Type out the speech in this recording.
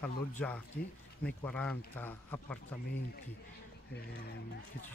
Alloggiati nei 40 appartamenti che ci